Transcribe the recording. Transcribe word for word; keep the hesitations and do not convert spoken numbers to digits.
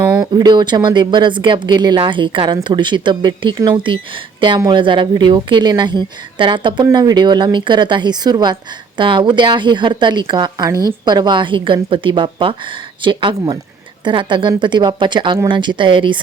व्हिडिओच्या मध्ये बरंच गॅप गेलेला आहे, कारण थोडीशी तब्येत ठीक नव्हती, त्यामुळे जरा व्हिडिओ केले नाही. तर आता पुन्हा व्हिडिओला मी करत आहे सुरुवात. तर उद्या आहे हरतालिका आणि परवा आहे गणपती बाप्पाचे आगमन. तर आता गणपती बाप्पाच्या आगमनाची तयारी.